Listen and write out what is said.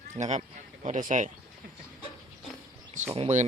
นะครับพอได้ใส่20,000